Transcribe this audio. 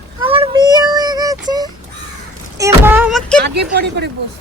আমার বিয়ে হয়ে গেছে। এ মা আমাকে আগে পরে করে বস।